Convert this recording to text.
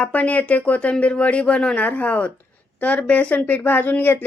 आपण येथे कोथिंबीर वडी बनवणार आहोत. तर बेसन पीठ भाजून घेतले.